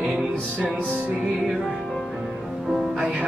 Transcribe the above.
Insincere. I